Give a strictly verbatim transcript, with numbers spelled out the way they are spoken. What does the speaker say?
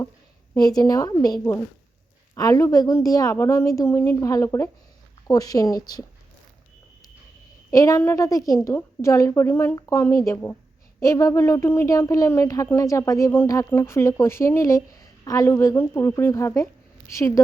ভেজে নেওয়া বেগুন। আলু বেগুন দিয়ে আবারও আমি দু মিনিট ভালো করে কষিয়ে নিচ্ছি। এই রান্নাটাতে কিন্তু জলের পরিমাণ কমই দেব। এইভাবে low to medium ফ্লেমে ঢাকনা চাপা দিয়ে এবং ঢাকনা খুলে কষিয়ে নিলে আলু বেগুন পুরোপুরিভাবে সিদ্ধ।